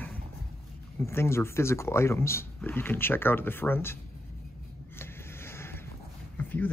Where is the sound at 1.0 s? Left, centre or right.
Centre.